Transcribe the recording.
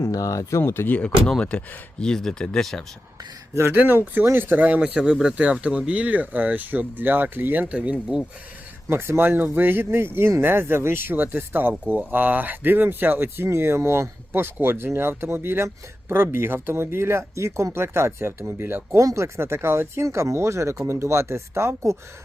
На цьому тоді економити, їздити дешевше. Завжди на аукціоні стараємося вибрати автомобіль, щоб для клієнта він був максимально вигідний і не завищувати ставку. А дивимося, оцінюємо пошкодження автомобіля, пробіг автомобіля і комплектацію автомобіля. Комплексна така оцінка може рекомендувати ставку.